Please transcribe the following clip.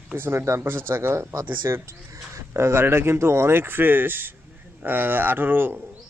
পিছনের ডান পাশের চাকা, পাতি সেট। গাড়িটা কিন্তু অনেক ফ্রেশ। 18।